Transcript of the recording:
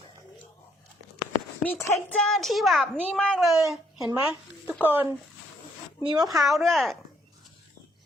มี texture ที่แบบนี่มากเลย เห็นไหมทุกคน มีมะพร้าวด้วย